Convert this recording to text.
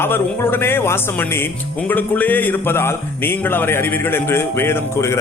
அவர் உங்களுடனே வாசம் பண்ணி உங்களுக்குள்ளே இருப்பதால் நீங்கள் அவரை அறிவீர்கள் என்று வேதம் கூறுகிறது.